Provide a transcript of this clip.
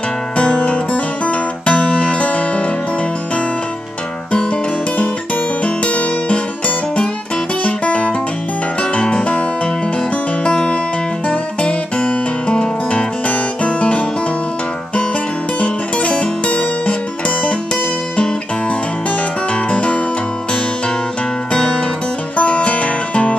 (no speech)